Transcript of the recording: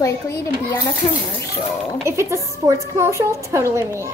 Likely to be on a commercial. If it's a sports commercial, totally me.